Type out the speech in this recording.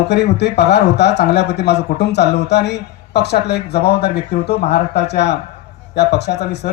नोकरी होती, पगार होता, चांगल्या पद्धतीने माझं कुटुंब चाललं होतं आणि पक्षातला एक जबाबदार व्यक्ती होतो. महाराष्ट्राच्या या पक्षाचा मी सर.